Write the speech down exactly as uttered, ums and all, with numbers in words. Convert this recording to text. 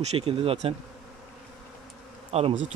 Bu şekilde zaten arımızı